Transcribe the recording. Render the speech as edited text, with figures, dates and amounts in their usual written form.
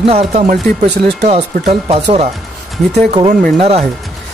Vighnaharta multi specialist hospital, Pachora इथे करून मिळणार आहे.